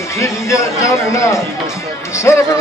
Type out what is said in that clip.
If she can get it done or not. Set up.